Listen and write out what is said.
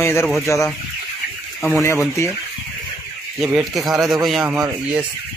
इधर बहुत ज़्यादा अमोनिया बनती है। ये बैठ के खा रहे हैं, देखो यहाँ हमारे ये।